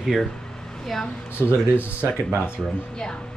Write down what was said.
Here. Yeah. So that it is a second bathroom. Yeah.